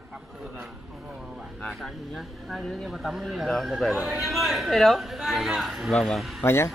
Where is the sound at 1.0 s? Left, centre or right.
Centre.